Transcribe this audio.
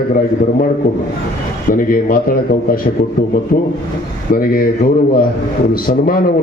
ಬರಮಾಡಿಕೊಂಡು ನನಗೆ ಮಾತಾಡೋಕ್ಕೆ ಅವಕಾಶ ಕೊಟ್ಟು ಮತ್ತು ನನಗೆ ಗೌರವ ಒಂದು ಸನ್ಮಾನವನ್ನು.